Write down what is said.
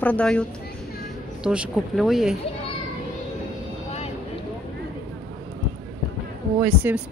Продают. Тоже куплю ей. Ой, 70.